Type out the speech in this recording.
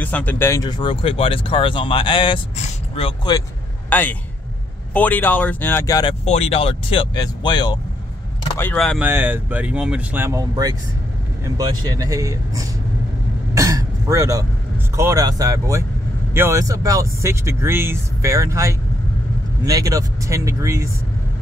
Do something dangerous real quick while this car is on my ass. Real quick. Hey, $40, and I got a $40 tip as well. Why you riding my ass, buddy? You want me to slam on brakes and bust you in the head? For real though, it's cold outside, boy. Yo, it's about 6 degrees Fahrenheit, negative 10 degrees.